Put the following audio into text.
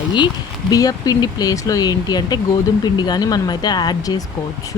బియ్యం పిండి ప్లేస్లో ఏంటి అంటే గోధుమ పిండి కానీ మనమైతే యాడ్ చేసుకోవచ్చు.